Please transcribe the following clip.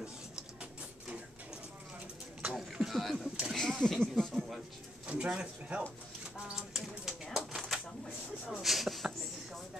Here. Oh my god. Okay. Thank you so much. I'm trying to help. It was announced somewhere that he's going back.